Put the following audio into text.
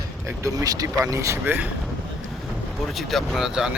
একদম মিষ্টি পানি হিসেবে পরিচিত, আপনারা জানেন।